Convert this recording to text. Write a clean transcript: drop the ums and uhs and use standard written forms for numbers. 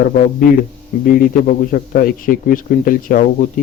भाव बीड. बीड इथे बघू शकता, 121 क्विंटलची आवक होती.